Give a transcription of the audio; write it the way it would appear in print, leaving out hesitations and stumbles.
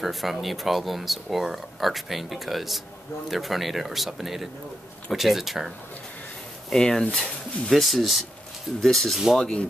From knee problems or arch pain because they're pronated or supinated, which is a term. And this is logging